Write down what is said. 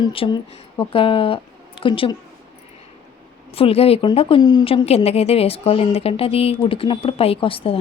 కొంచెం ఫుల్గా వేయకుండా కొంచెం కిందకైతే వేసుకోవాలి, ఎందుకంటే అది ఉడికినప్పుడు పైకి వస్తుంది.